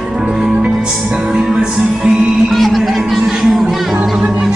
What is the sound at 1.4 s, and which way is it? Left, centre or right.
Music, right.